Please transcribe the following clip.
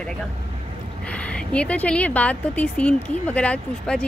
मिलेगा। ये तो चलिए बात तो थी सीन की, मगर आज पुष्पा जी।